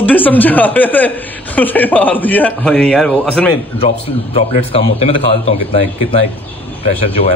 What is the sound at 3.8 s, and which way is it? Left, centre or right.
Speech, centre.